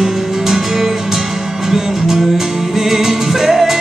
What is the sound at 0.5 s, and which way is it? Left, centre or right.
Music, centre.